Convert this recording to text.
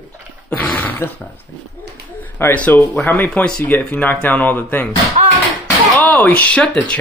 That's not. All right, so how many points do you get if you knock down all the things? Oh, you shut the